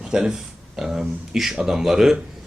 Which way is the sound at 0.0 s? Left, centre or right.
Centre.